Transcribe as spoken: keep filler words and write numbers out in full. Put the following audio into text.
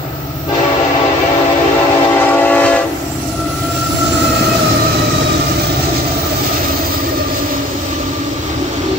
(no speech)